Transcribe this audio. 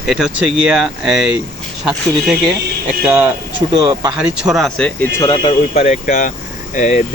এটা হচ্ছে গিয়া এই সাতছড়ি থেকে একটা ছোট পাহাড়ি ছড়া আছে, এই ছড়াটার ওই পারে একটা।